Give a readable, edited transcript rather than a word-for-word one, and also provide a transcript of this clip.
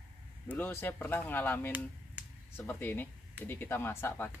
Dulu saya pernah ngalamin seperti ini. Jadi kita masak pakai.